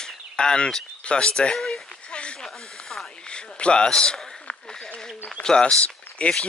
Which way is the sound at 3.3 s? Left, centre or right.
Left.